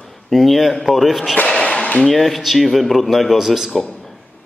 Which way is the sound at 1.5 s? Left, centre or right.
Centre.